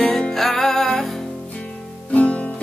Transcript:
I.